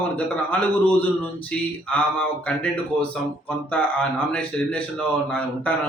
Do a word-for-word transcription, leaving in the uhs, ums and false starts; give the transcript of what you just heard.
గత నాలుగు రోజుల నుంచి ఆమె కంటెంట్ కోసం కొంత ఆ నామినేషన్ ఎలిమినేషన్లో నా ఉంటాను.